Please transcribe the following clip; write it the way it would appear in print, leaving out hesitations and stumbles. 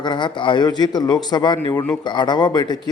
सभागृहात आयोजित लोकसभा निवडणूक आढावा बैठकीत.